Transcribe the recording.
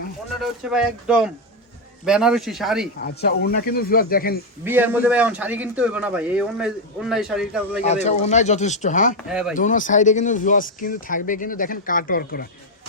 ওনাটা হচ্ছে ভাই একদম বেনারসি শাড়ি। আচ্ছা, ওড়না কিন্তু ভিউয়ার্স দেখেন। বিয়ের মধ্যে ভাই এখন শাড়ি কিনতে হইব না ভাই, এই অন্যায় অন্যায় শাড়ির কাজ লাগে। আচ্ছা, ওনায় যথেষ্ট। হ্যাঁ। হ্যাঁ ভাই। দোনো সাইডে কিন্তু ভিউয়ার্স কিন্তু থাকবে কিন্তু দেখেন কাট ওয়ার্ক করা।